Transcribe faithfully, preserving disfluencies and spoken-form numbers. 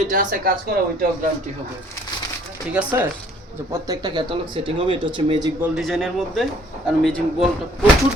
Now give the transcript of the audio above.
এটা আছে কাজ করা, ওইটাও গ্যারান্টি হবে, ঠিক আছে? যে প্রত্যেকটা ক্যাটালগ সেটিং হবে। এটা হচ্ছে ম্যাজিক বল ডিজাইনের মধ্যে, আর ম্যাজিক বলটা প্রচুর।